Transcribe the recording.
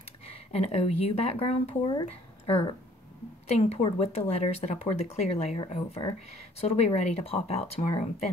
An OU background poured, or thing poured with the letters that I poured the clear layer over. So it'll be ready to pop out tomorrow and finish.